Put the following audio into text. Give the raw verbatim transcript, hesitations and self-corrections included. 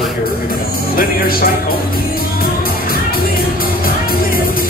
Here, linear cycle.